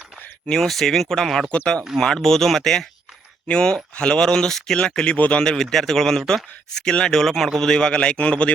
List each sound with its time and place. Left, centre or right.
0.4 s speech: centre
1.5 s speech: left
3.4 s speech: left
5.1 s speech: left
5.4 s speech: centre